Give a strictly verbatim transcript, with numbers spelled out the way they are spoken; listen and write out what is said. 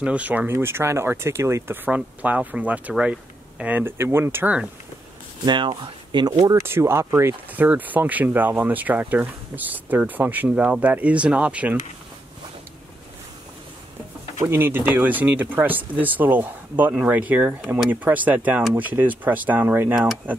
Snowstorm, he was trying to articulate the front plow from left to right, and it wouldn't turn. Now, in order to operate the third function valve on this tractor, this third function valve, that is an option. What you need to do is you need to press this little button right here, and when you press that down, which it is pressed down right now, that